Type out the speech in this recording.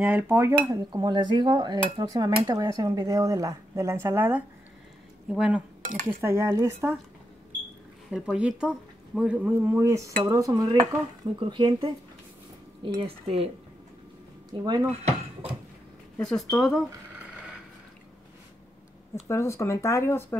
El pollo, como les digo, próximamente voy a hacer un video de la ensalada. Y bueno, aquí está ya lista el pollito, muy, muy, muy sabroso, muy rico, muy crujiente. Y bueno, eso es todo. Espero sus comentarios, espero